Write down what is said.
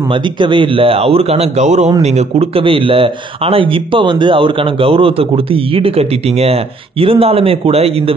மதிக்கவே இல்லை, அவருக்கான கௌரவம் நீங்க கொடுக்கவே இல்லை. ஆனா இப்ப வந்து அவருக்கான கௌரவத்தை கொடுத்து ஈடு கட்டிட்டீங்க. இருந்தாலுமே கூட இந்த